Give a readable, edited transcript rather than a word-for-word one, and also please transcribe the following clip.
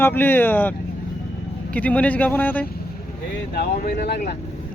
आपली किती महिन्याची गाभण आहे आता? हे 10वा महिना लागला.